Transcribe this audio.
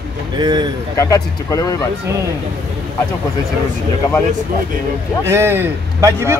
Kakati tukolewe bati. Ate okoze kirungi nnyo, kabaleete empya. Bagibi.